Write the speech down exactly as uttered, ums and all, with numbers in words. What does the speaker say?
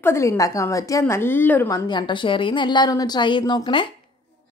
എളുപ്പത്തിൽ ഉണ്ടാക്കാൻ പറ്റിയ നല്ലൊരു മന്തിയാണ് കേട്ടോ ഷെയർ ചെയ്യുന്നത്. എല്ലാവരും ഒന്ന് ട്രൈ ചെയ്ത് നോക്കണേ.